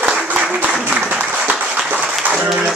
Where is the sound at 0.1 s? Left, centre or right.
Centre.